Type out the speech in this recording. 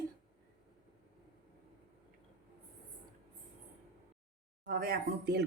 હવે આપણું તેલ